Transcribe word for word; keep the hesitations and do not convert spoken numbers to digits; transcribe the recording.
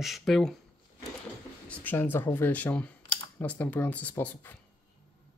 Już był. Sprzęt zachowuje się w następujący sposób.